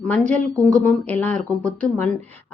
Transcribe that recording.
மஞ்சள், குங்குமம் எல்லாம் இருக்கும். பொத்து மண்.